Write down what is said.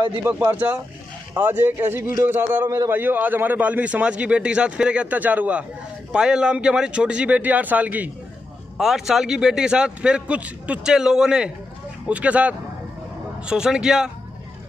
दीपक पारचा आज एक ऐसी वीडियो के साथ आ रहा हूँ मेरे भाइयों। आज हमारे वाल्मीकि समाज की बेटी के साथ फिर एक अत्याचार हुआ। पायल नाम की हमारी छोटी सी बेटी 8 साल की, 8 साल की बेटी के साथ फिर कुछ तुच्चे लोगों ने उसके साथ शोषण किया।